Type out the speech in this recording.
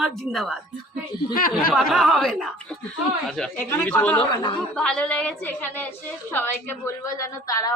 জিন্দাবাদ। কথা হবে না। এখানে আচ্ছা, তুমি কিছু বলো। কথা হবে না। খুব ভালো লেগেছে এখানে এসে। সবাইকে বলবো যেন তারা।